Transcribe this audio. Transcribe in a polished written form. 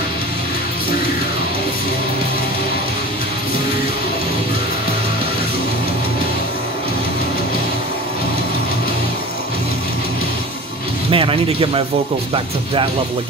Man, I need to get my vocals back to that level again.